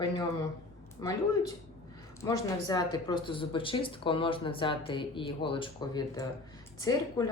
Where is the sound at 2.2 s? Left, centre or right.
Centre.